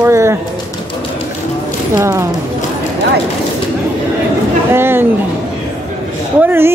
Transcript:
Warrior. Nice. And what are these?